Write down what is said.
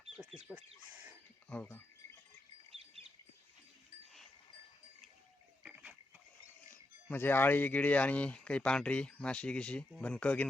35-35. हो का? म्हणजे आळी गिळी आणि काही पांढरी माशी गिशी भनकं गिन.